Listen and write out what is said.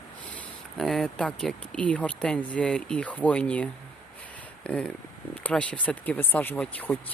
Так як і гортензія, і хвойні краще все-таки висаджувати хоч.